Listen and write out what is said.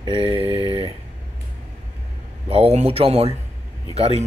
Lo hago con mucho amor y cariño.